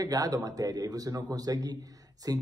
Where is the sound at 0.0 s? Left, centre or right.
Right.